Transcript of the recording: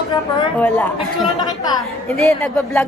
Wala. Picture na kita. Hindi, nagba-vlog.